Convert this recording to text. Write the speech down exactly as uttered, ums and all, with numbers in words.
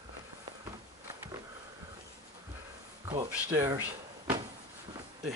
Go upstairs. They